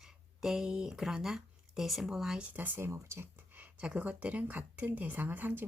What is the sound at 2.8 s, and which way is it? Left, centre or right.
Speech, right.